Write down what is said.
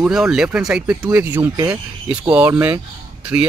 दूर है और left hand side पे 2x zoom पे है। इसको और मैं 3।